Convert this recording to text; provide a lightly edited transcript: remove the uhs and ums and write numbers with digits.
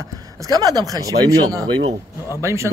אז כמה אדם חי? 70 שנה? 40 יום, 40 יום. 40 שנה.